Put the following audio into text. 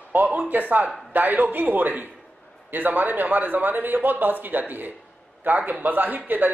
और उनके साथ डायलॉगिंग हो रही है। ये ज़माने में, हमारे ज़माने में ये बहुत बहस की जाती है, कहा कि मज़ाहिब के।